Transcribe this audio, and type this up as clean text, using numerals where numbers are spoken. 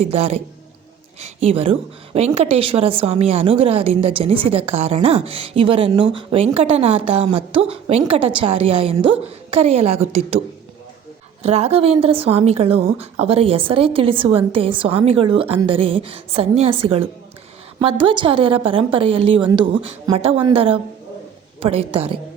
ಇದ್ದಾರೆ. ಇವರು ವೆಂಕಟೇಶ್ವರ ಸ್ವಾಮಿಯ ಅನುಗ್ರಹದಿಂದ ಜನಿಸಿದ ಕಾರಣ ಇವರನ್ನು ವೆಂಕಟನಾಥ ಮತ್ತು ವೆಂಕಟಾಚಾರ್ಯ ಎಂದು ಕರೆಯಲಾಗುತ್ತಿತ್ತು. ರಾಘವೇಂದ್ರ ಸ್ವಾಮಿಗಳು ಅವರ ಹೆಸರೇ ತಿಳಿಸುವಂತೆ ಸ್ವಾಮಿಗಳು ಅಂದರೆ ಸನ್ಯಾಸಿಗಳು. ಮಧ್ವಾಚಾರ್ಯರ ಪರಂಪರೆಯಲ್ಲಿ ಒಂದು ಮಠವೊಂದರ ಪಡೆಯುತ್ತಾರೆ.